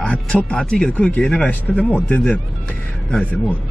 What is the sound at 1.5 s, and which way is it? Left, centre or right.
Speech, left.